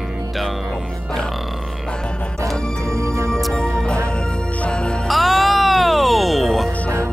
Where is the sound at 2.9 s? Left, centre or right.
Right.